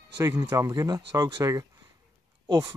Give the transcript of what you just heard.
Zeker niet aan beginnen, zou ik zeggen. Of